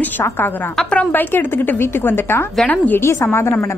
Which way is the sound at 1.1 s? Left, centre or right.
Left.